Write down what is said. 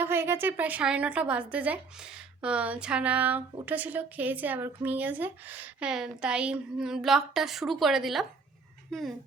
হয়ে গেছে, প্রায় 9:30 বাজতে যায়। ছানা উঠেছিল, খেয়েছে, আবার ঘুমিয়ে গেছে। হ্যাঁ, তাই ব্লগটা শুরু করে দিলাম।